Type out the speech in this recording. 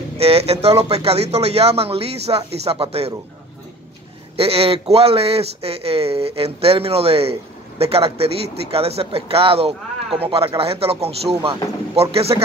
Entonces los pescaditos le llaman lisa y zapatero. ¿Cuál es, en términos de características de ese pescado, como para que la gente lo consuma? ¿Por qué se